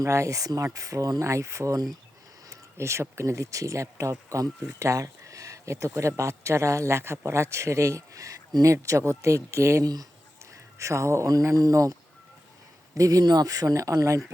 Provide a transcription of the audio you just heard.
আমরা smartphone, iPhone এসব কিনে দিচ্ছি, ল্যাপটপ, কম্পিউটার। এতে করে বাচ্চারা লেখাপড়া ছেড়ে নেট জগতে গেম সহ অন্যান্য বিভিন্ন অপশনে অনলাইন।